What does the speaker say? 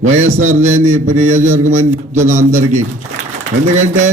వైఎస్ఆర్ లేని నియోజకవర్గం అని చెప్తున్నా అందరికీ. ఎందుకంటే.